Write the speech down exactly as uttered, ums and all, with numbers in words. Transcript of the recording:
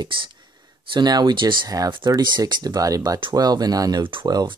So now we just have thirty-six divided by twelve, and I know twelve.